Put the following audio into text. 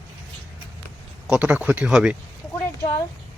কতটা ক্ষতি হবে। পুকুরের জল।